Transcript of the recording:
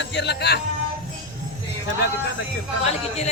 चिरला का? पालखी.